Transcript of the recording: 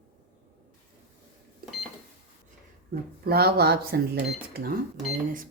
புலாவ் ஆப்ஷனில் வச்சுக்கலாம். மைனஸ்.